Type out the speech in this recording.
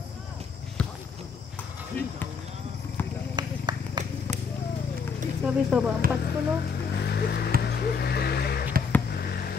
Service over 40.